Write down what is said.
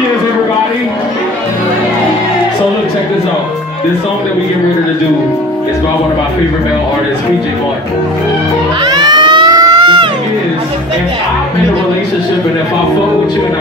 Is everybody. So look, check this out. This song that we get ready to do is by one of my favorite male artists, PJ Martin. The thing is, if I'm in a relationship and if I fuck with you and I